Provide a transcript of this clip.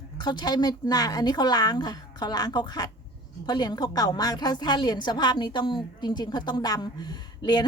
เขาใช้ไม่นาน อันนี้เขาล้างค่ะ เขาล้างเขาขัด เพราะเหรียญเขาเก่ามาก ถ้าเหรียญสภาพนี้ต้องจริง ๆเขาต้องดำเหรียญ